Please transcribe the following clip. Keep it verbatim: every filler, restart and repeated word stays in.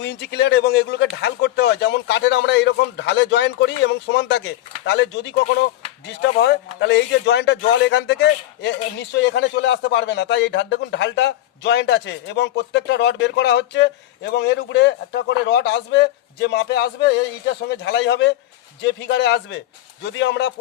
ইঞ্চি clear এবং এগুলোকে ঢাল করতে হয়। যেমন কাঠের আমরা এরকম ঢালে জয়েন করি এবং সমান থাকে, তাহলে যদি কখনো ডিস্টার্ব হয় তাহলে এই যে জয়েন্টটা জল এখান থেকে নিশ্চয়ই এখানে চলে আসতে পারবে না। তাই এই ঢাল দেখুন, ঢালটা জয়েন্ট আছে এবং প্রত্যেকটা রড বের করা হচ্ছে এবং এর উপরে একটা করে রড আসবে, যে মাপে আসবে এইটার সঙ্গে ঝালাই হবে, যে ফিগারে আসবে। যদি আমরা।